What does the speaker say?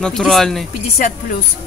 Натуральный. 50 плюс.